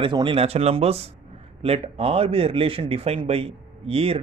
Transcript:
Is only natural numbers. Let R be the relation defined by A.